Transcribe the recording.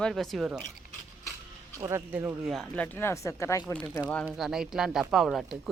மாதிரி பசி வரும், ஒரு தின்னு விடுவேன். இல்லாட்டினா கிராக் பண்ணிருப்பேன். வாங்க, நைட்லாம் டப்பா விளாட்டு.